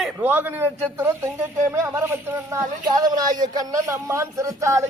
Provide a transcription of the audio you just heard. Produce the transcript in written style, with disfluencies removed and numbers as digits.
ரோகிணி நட்சத்திரம் திங்கட்கிழமை அமரபத்திரன் நாளில் யாதவனாகிய கண்ணன் அம்மான் சிறத்தாலை.